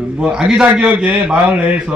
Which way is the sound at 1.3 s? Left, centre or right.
Right.